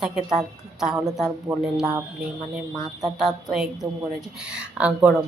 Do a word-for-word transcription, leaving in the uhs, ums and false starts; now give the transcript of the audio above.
থাকে তার তাহলে তার বলে লাভ নেই, মানে মাথাটা তো একদম করে গরম।